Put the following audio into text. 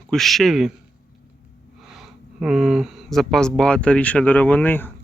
Кущеві. Запас багаторічної деревини.